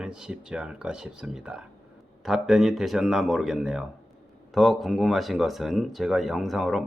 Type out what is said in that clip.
쉽지 않을까 싶습니다. 답변이 되셨나 모르겠네요. 더 궁금하신 것은 제가 영상으로.